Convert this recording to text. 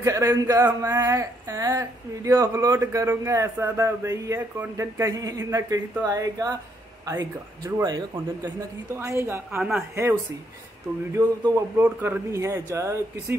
करूँगा मैं, video upload करूँगा, ऐसा तो नहीं है। कंटेंट कहीं ना कहीं तो आएगा, आएगा जरूर आएगा, कंटेंट कहीं ना कहीं तो आएगा, आना है उसी। तो वीडियो तो अपलोड करनी है, चाहे किसी।